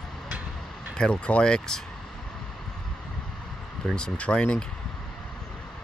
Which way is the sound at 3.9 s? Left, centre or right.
Centre.